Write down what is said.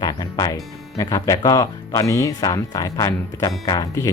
ต่างกันไปนะครับ แต่ก็ตอนนี้ 3 สายพันธุ์ประจำการที่เห็น